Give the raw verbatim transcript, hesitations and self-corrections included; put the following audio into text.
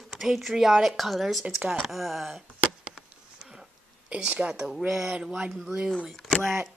Patriotic colors. It's got uh, it's got the red, white, and blue with black.